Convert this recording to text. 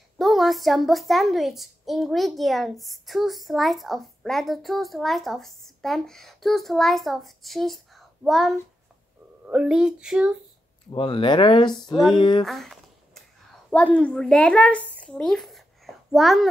Dongah's Jumbo Sandwich. Ingredients: 2 slices of bread, 2 slices of Spam, 2 slices of cheese, 1 lettuce, 1 lettuce leaf, 1 lettuce leaf, 1.